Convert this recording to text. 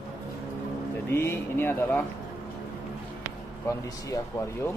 Jadi ini adalah kondisi akuarium.